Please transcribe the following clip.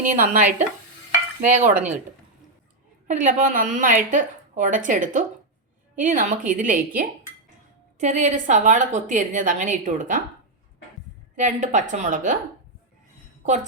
ഇനി നന്നായിട്ട് വേഗം ഉടഞ്ഞു കിട്ടും. കണ്ടില്ലേ? അപ്പോൾ നന്നായിട്ട് ഉടച്ചെടുത്തു. ഇനി നമുക്ക് ഇതിലേക്ക് ചെറിയൊരു സവാള കൊത്തി അരിഞ്ഞത് അങ്ങനെ ഇട്ട് കൊടുക്കാം. 2 പച്ചമുളക്, കുറച്ച്.